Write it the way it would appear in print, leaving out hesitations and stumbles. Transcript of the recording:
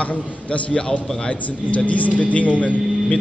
Dass wir auch bereit sind, unter diesen Bedingungen mit.